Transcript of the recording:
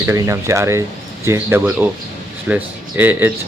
કરી નામ છે RAJOO/AH.